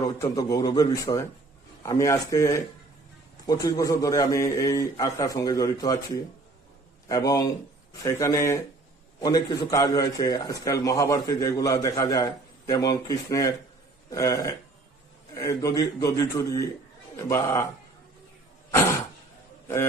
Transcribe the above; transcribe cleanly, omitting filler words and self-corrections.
অত্যন্ত গৌরবের বিষয়। আমি আজকে 25 বছর ধরে আমি এই আখড়ার সঙ্গে জড়িত আছি এবং সেখানে অনেক কিছু কাজ হয়েছে। আজকাল মহাভারতে যেগুলা দেখা যায়, যেমন কৃষ্ণের দধি চুরি বা।